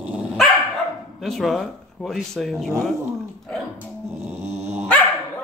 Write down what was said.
That's right. What he's saying's right.